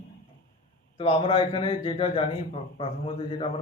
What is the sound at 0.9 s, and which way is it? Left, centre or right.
Speech, left.